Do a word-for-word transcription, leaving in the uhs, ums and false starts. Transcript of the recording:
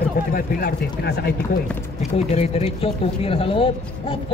forty-five Pilarte, pinasa kay Picoy. Picoy dire-diretso, tumira sa loob. Good.